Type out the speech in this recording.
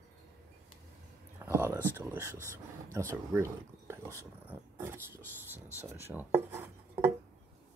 Oh, that's delicious. That's a really good Pilsner. That's just sensational.